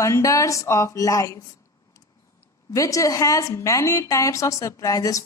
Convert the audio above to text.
Wonders of life, which has many types of surprises.